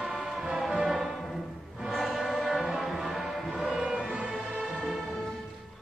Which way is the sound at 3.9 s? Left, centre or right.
Right.